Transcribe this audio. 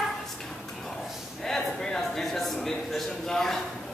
It's kind of cool. Yeah, it's a pretty nice bench. Got some good cushions on it.